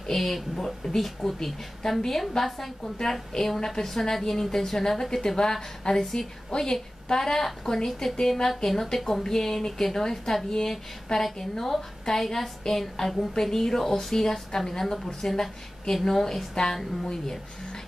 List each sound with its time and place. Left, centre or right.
0.0 s a woman's voice: centre